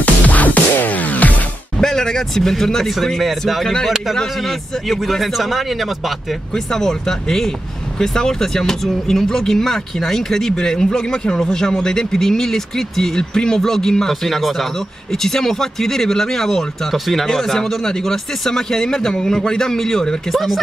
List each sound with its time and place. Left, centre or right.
0.0 s music: left
1.8 s a man's voice: centre
6.5 s speech: centre
20.2 s a man's voice: centre